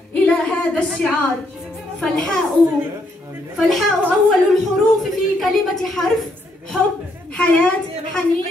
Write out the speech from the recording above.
إلى هذا الشعار. فالحاء أول الحروف في كلمة حرف، حب، حياة، حنين.